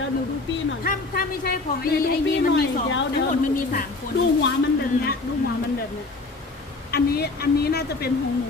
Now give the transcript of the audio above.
หนูดูปี้หน่อย ถ้าไม่ใช่ของไอ้นี่มันมีสอง เดี๋ยว ทั้งหมดมันมีสามคน ดูหัวมันแบบเนี้ย ดูหัวมันแบบเนี้ย อันนี้น่าจะเป็นของหนู